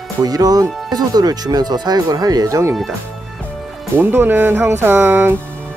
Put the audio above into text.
뭐 이런 채소들을 주면서 사육을 할 예정입니다. 온도는 항상